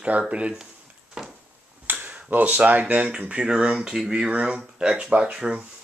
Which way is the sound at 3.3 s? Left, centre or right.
Centre.